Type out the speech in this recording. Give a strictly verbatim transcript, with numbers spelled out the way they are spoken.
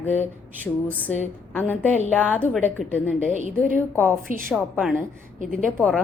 Shoes അങ്ങനത്തെ എല്ലാതും ഇവിടെ കിട്ടുന്നുണ്ട്. ഇതൊരു കോഫി ഷോപ്പാണ്. ഇതിന്റെ പുറം.